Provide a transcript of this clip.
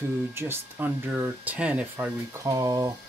To just under 10, if I recall.